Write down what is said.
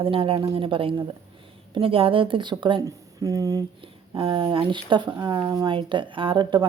അതിനാലാണ് അങ്ങനെ പറയുന്നത്. പിന്നെ ജാതകത്തിൽ ശുക്രൻ അനിഷ്ടമായിട്ട് 6, 8,